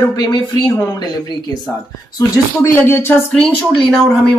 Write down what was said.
रुपए में free home delivery के साथ। सो जिसको भी लगे अच्छा स्क्रीनशॉट लेना और हमें।